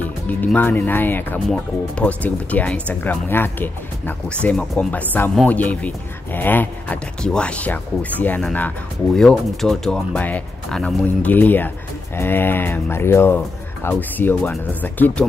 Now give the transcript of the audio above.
Gigy Money naye akaamua kuposti kupitia Instagram yake na kusema kwamba saa 1 hivi atakiwasha kuhusiana na huyo mtoto ambaye anamuingilia Marioo, au sio bwana? Sasa kitu